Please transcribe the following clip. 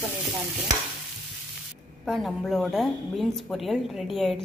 பண்ணிட்டு காமிக்கிறேன். இப்போ நம்மளோட பீன்ஸ் பொரியல் ரெடி ஆகிடுச்சு.